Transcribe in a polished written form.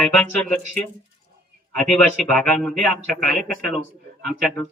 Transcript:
साहेबांचं लक्ष आदिवासी भागांमध्ये आमच्या कार्यकर्त्यांना आमच्या.